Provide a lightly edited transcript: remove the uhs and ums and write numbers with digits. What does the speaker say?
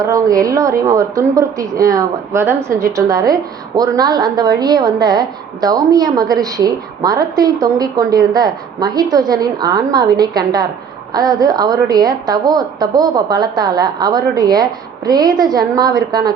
வர்றவங்க எல்லோரையும் அவர் துன்புறுத்தி வதம் செஞ்சிட்டு இருந்தார். ஒரு நாள் அந்த வழியே வந்த தௌமிய மகரிஷி மரத்தில் தொங்கிக் கொண்டிருந்த மகித்வஜனின் ஆன்மாவினை கண்டார். அதாவது அவருடைய தபோ பலத்தால் அவருடைய பிரேத ஜன்மாவிற்கான.